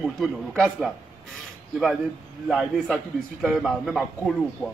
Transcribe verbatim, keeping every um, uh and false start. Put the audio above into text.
Moto, non, le casque là. Il va aller liner ça tout de suite, là, même à, même à colo, quoi.